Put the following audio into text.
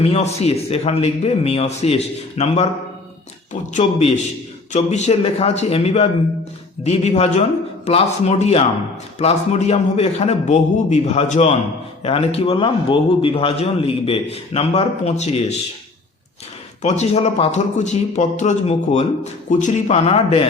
Meiosis, এখানে লিখবে meiosis. Number 24, 24-এর লেখা আছে অ্যামিবা দ্বিবিভাজন, প্লাসমোডিয়াম, প্লাসমোডিয়াম হবে এখানে বহু বিভাজন, এখানে কি বললাম? বহু বিভাজন লিখবে। নাম্বার 25, 25 হলো পাথরকুচি, পত্রজ মুকুল, কুচুরিপানা।